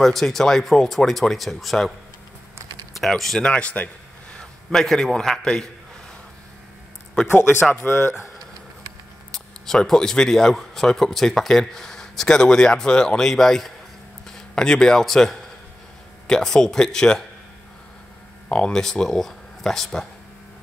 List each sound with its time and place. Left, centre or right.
0.0 s speech: centre
3.0 s speech: centre; by 4.4 s left
4.6 s speech: centre
7.2 s speech: left
9.7 s speech: centre
18.5 s speech: centre